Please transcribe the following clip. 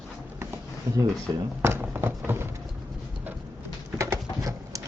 하셔야겠어요.